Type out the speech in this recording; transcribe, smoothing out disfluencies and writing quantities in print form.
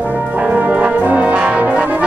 (no speech)